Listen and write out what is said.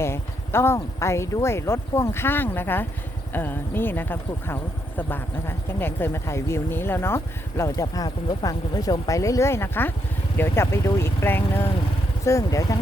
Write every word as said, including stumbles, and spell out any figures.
ต้องไปด้วยรถพ่วงข้างนะคะเอ่อนี่นะคะภูเขาสบาบนะคะช่างแดงเคยมาถ่ายวิวนี้แล้วเนาะเราจะพาคุณผู้ฟังคุณผู้ชมไปเรื่อยๆนะคะ เดี๋ยวจะไปดูอีกแปลงหนึ่งซึ่งเดี๋ยวช่าง